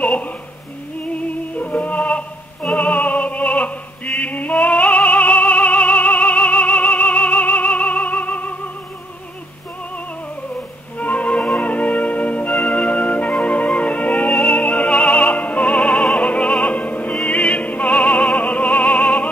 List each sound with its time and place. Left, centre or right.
0.0 s a sound: left
1.0 s music: left
3.4 s opera: centre
11.0 s music: left
16.2 s opera: centre